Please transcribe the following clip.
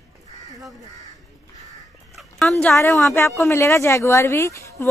हम जा रहे हैं वहाँ पे आपको मिलेगा जैगुआर भी।